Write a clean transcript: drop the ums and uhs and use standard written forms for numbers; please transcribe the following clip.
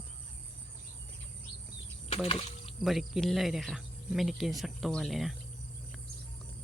บ่ได้กินเลยเลยค่ะ ไม่ได้กินสักตัวเลยนะ